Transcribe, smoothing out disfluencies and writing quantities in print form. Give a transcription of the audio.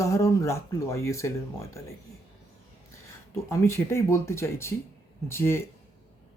উদাহরণ রাখলো আইএসএল এর ময়দানে গিয়ে। তো আমি সেটাই বলতে চাইছি যে।